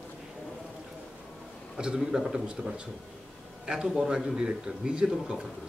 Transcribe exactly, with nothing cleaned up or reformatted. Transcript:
আচ্ছা, তুমি কি ব্যাপারটা বুঝতে পারছো? এত বড় একজন ডিরেক্টর নিজে তোমাকে অফার করেছে।